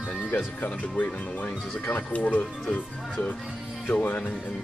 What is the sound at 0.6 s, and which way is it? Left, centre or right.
Speech, left.